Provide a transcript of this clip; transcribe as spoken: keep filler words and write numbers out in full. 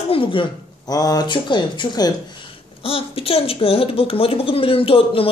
Mu bugün? Aa, çok ayıp, çok ayıp. Aa, bir tanecik ver, hadi bakayım, hadi bakayım benim tatlım.